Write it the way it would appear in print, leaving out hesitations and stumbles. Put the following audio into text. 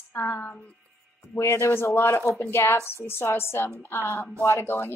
Where there was a lot of open gaps, we saw some water going